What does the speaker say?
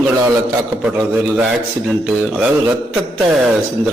தாக்கப்படுறது அல்லது ஆக்சிடென்ட்டு, அதாவது ரத்தத்தை சிந்துற.